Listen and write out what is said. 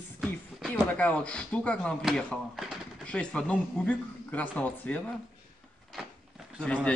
Скиф. И вот такая вот штука к нам приехала. 6 в одном кубик красного цвета. Везде.